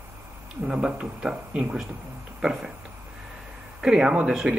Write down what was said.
Una battuta in questo punto. Perfetto. Creiamo adesso i